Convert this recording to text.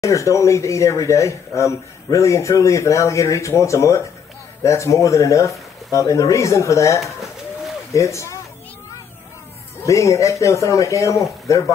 Alligators don't need to eat every day. Really and truly, if an alligator eats once a month, that's more than enough. And the reason for that, it's being an ectothermic animal, their